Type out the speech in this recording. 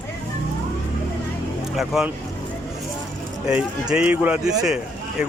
এখন এই যেইগুলা দিছে।